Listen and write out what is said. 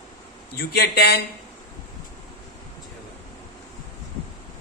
UK 10.